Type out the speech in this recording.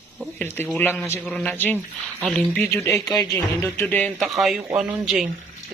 Uy, tigulang na siguro na, Jing. Ah, limpyo jud ay kay Jing. Nindot jud ay ta kayo ko anon, Jing.